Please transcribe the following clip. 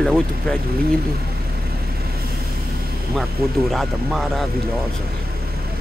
Olha, outro prédio lindo. Uma cor dourada maravilhosa.